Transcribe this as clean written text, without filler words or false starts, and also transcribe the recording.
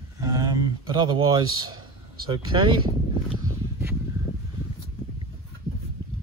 But otherwise, it's okay.